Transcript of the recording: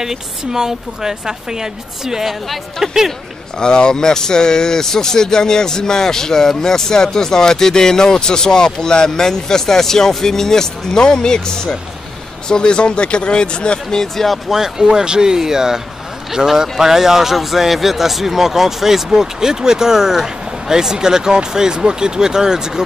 Avec Simon pour sa fin habituelle. Alors, merci. Sur ces dernières images, merci à tous d'avoir été des nôtres ce soir pour la manifestation féministe non mixte sur les ondes de 99media.org. Par ailleurs, je vous invite à suivre mon compte Facebook et Twitter, ainsi que le compte Facebook et Twitter du groupe.